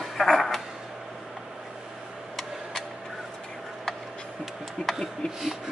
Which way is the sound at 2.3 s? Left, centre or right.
Centre.